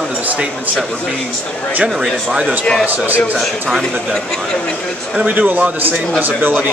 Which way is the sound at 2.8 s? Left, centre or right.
Right.